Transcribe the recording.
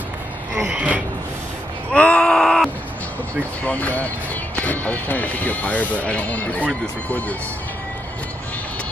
A big strong man. I was trying to take you up higher, but I don't want to record this. Record this.